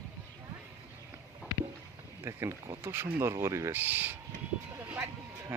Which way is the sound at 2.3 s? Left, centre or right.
Right.